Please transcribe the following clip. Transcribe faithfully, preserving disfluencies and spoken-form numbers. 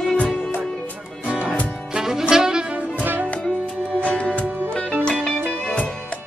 (no speech)